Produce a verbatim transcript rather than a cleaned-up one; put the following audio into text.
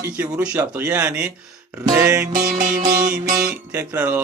İki vuruş yaptık. Yani re mi mi mi mi tekrar.